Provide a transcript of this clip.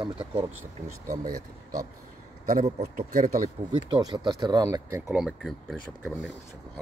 Mistä kortista tunnistaa meidät. Tänne voi ostaa kertalippu vitosella tai sitten rannekkeen 30, niin sopii niin usein kuin.